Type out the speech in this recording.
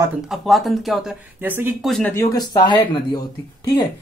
तंत्र। अपवाह तंत्र क्या होता है? जैसे कि कुछ नदियों के सहायक नदियां होती, ठीक है।